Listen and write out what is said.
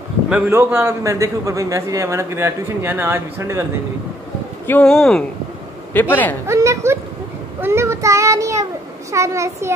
मैं व्लॉग बना रहा हूँ, मैंने देखा ऊपर भाई मैसेज आया, मैंने कि ट्यूशन जाना आज भी, संडे वाले दिन भी। क्यों, पेपर है? उनने खुद उनने बताया नहीं है शायद वैसे।